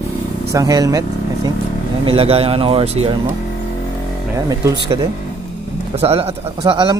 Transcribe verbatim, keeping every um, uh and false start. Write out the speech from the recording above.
Isang helmet, I think. Ayan, may lagayan ka ng O R C R mo. Ayan, may tools ka din. Kasi alam, at, kasi alam